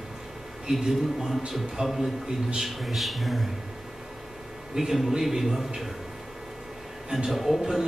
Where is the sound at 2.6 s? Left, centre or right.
Centre.